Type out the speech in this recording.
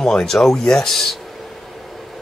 Lines. Oh yes.